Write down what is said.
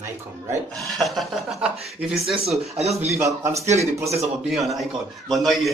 Icon, right? If you say so, I just believe I'm still in the process of being an icon, but not yet.